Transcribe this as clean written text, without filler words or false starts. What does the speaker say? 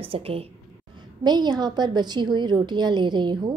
सकें। मैं यहाँ पर बची हुई रोटियाँ ले रही हूँ।